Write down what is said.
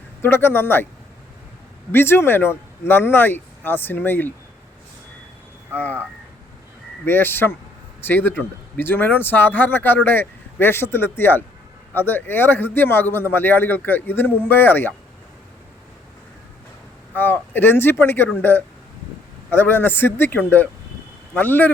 തുടക്കം നന്നായി. ബിജു മേനോൻ നന്നായി ആ സിനിമയിൽ വേഷം ചെയ്തിട്ടുണ്ട്. ബിജു മേനോൻ സാധാരണക്കാരുടെ വേഷത്തിലെത്തിയാൽ അത് ഏറെ ഹൃദ്യമാകുമെന്ന് മലയാളികൾക്ക് ഇതിനു മുമ്പേ അറിയാം. രഞ്ജി പണിക്കരുണ്ട്, അതേപോലെ തന്നെ സിദ്ദിഖുണ്ട്. നല്ലൊരു